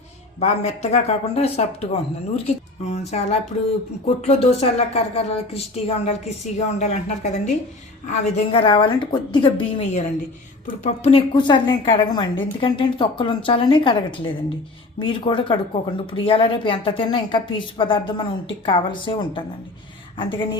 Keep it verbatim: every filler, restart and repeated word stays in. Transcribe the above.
బాగా మెత్తగా కాకుండా సాఫ్ట్గా ఉంటుంది. ఊరికి చాలా ఇప్పుడు కొట్లో దోశ కరకర క్రిస్పీగా ఉండాలి, క్రిస్పీగా ఉండాలి అంటున్నారు కదండి. ఆ విధంగా రావాలంటే కొద్దిగా బియ్యం వేయాలండి. ఇప్పుడు పప్పుని ఎక్కువసార్లు నేను కడగమండి, ఎందుకంటే తొక్కలు ఉంచాలనే కడగట్లేదండి. మీరు కూడా కడుక్కోకండి. ఇప్పుడు ఇవాళ రేపు ఎంత తిన్నా ఇంకా పీచు పదార్థం మన ఒంటికి కావాల్సే ఉంటుందండి. అందుకని.